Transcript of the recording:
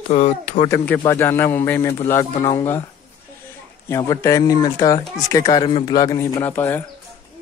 तो थोड़े टाइम के बाद जाना मुंबई में ब्लॉग बनाऊंगा। यहाँ पर टाइम नहीं मिलता, इसके कारण मैं ब्लॉग नहीं बना पाया।